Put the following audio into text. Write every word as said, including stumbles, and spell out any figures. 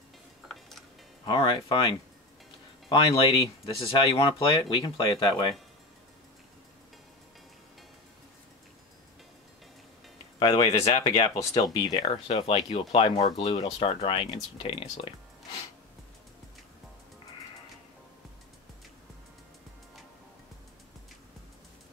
All right, fine. Fine, lady. This is how you want to play it? We can play it that way. By the way, the Zap-A-Gap will still be there, so if like you apply more glue, it'll start drying instantaneously.